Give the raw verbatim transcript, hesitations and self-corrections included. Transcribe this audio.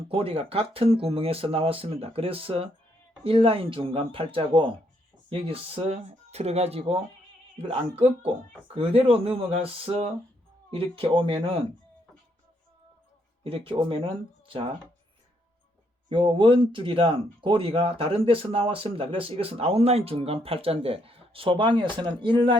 고리가 같은 구멍에서 나왔습니다. 그래서 일 라인 중간 팔자고 여기서 틀어가지고 이걸 안 꺾고 그대로 넘어가서 이렇게 오면은 이렇게 오면은 자, 요 원줄이랑 고리가 다른 데서 나왔습니다. 그래서 이것은 아웃라인 중간 팔자인데 소방에서는 일 라인.